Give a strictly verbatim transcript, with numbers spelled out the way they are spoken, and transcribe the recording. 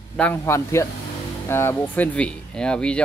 Đang hoàn thiện à, bộ phên vỉ. À, video.